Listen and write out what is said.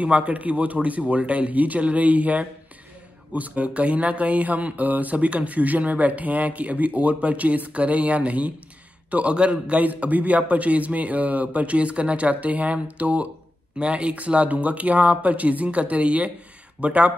Market की वो थोड़ी सी वोलेटाइल ही चल रही है। उस कहीं ना कहीं हम सभी कंफ्यूजन में बैठे हैं कि अभी और परचेज करें या नहीं। तो अगर गाइज अभी भी आप परचेज करना चाहते हैं तो मैं एक सलाह दूंगा कि हाँ, आप परचेजिंग करते रहिए, बट आप